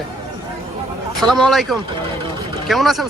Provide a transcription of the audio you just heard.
আসসালামু আলাইকুম, কেমন আছেন?